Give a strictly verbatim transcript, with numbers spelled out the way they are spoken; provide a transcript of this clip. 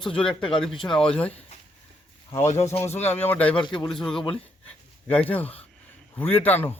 জোরে একটা গাড়ির পিছনে আওয়াজ হয়। আওয়াজ হওয়ার সঙ্গে সঙ্গে আমি আমার ড্রাইভারকে বলি, সুরকে বলি, গাড়িটা ঘুরিয়ে টানো।